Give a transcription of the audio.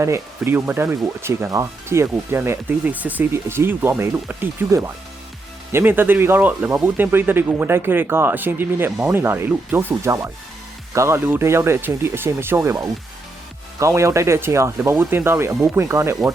နဲ့ဗီဒီယိုမှတ်တမ်းတွေကိုအခြေခံကာဖြစ်ရပ်ကိုပြန်လည်အသေးစိတ်စစ်ဆေးပြီးအရေးယူသွားမယ်လို့အတည်ပြုခဲ့ပါတယ်။မျက်မြင်သက်သေတွေကတော့လီဗာပူးအသင်းပရိသတ်တွေကိုဝင်တိုက်ခဲ့တဲ့ကားအရှိန်ပြင်းပြင်းနဲ့မောင်းနေလာတယ်လို့ပြောဆိုကြပါတယ်။ကားကလူအုပ်ထဲရောက်တဲ့အချိန်ထိအရှိန်မလျှော့ခဲ့ပါဘူး။ကားဝင်ရောက်တိုက်တဲ့အချိန်ဟာလီဗာပူးအသင်းသားတွေအမိုးဖွင့်ကားနဲ့